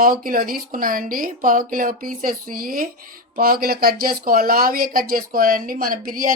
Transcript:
పావు కిలో తీసుకున్నానండి. పావు కిలో పీసెస్ ఇవి పావు కిలో కట్ చేసుకోవాలి. లావే కట్ చేసుకోవాలండి. మన బిర్యానీ.